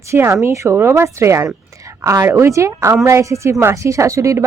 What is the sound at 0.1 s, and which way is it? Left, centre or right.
Speech, right.